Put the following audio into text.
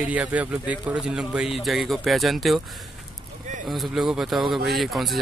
Area पे आप लोग देख पा रहे हो, जिन लोग भाई जगह को पहचानते हो सब लोगों को पता होगा भाई ये कौन सी।